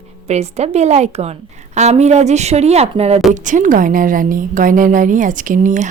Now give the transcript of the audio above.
Press the bell icon. আমি রাজেশ্বরী, আপনারা দেখছেন গয়নার রানী। গয়নার রানী আজকে নিয়ে